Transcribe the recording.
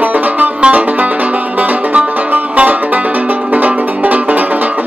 (no speech)